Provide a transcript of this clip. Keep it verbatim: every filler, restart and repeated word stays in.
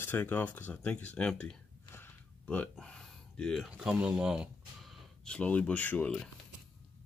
Take off because I think it's empty. But yeah, coming along slowly but surely.